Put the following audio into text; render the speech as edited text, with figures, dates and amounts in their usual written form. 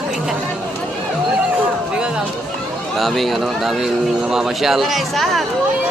Daming namamasyal.